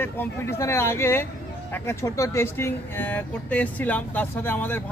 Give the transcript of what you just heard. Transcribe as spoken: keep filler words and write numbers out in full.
কম্পিটিশনের আগে একটা ছোট্ট টেস্টিং করতে এসেছিলাম, তার সাথে আমাদের।